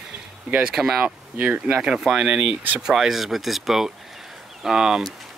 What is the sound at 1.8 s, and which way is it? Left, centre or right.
Speech, right.